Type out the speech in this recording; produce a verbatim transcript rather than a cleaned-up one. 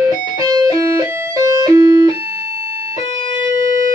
(no speech)